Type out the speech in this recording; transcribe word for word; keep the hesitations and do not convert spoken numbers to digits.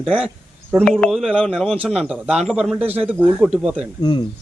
అంటే రెండు మూడు రోజులు ఎలా నిల్వ ఉంచండి అంటారు. దాంట్లో పర్మెంటేషన్ అయితే గోల్డ్ కొట్టిపోతాయండి. ఉమ్.